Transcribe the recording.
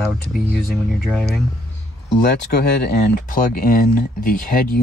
Allowed to be using when you're driving. Let's go ahead and plug in the head